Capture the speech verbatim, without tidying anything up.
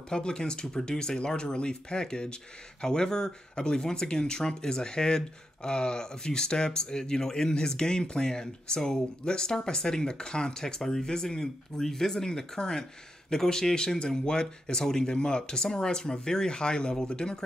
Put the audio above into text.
Republicans to produce a larger relief package. However, I believe once again, Trump is ahead uh, a few steps, you know, in his game plan. So let's start by setting the context by revisiting, revisiting the current negotiations and what is holding them up. To summarize from a very high level, the Democrats